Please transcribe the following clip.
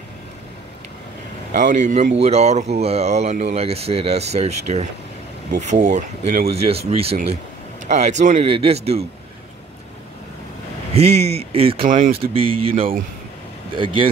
I don't even remember what article. All I know, like I said, I searched her before, and it was just recently. All right, so anyway, this dude, he claims to be, you know, against.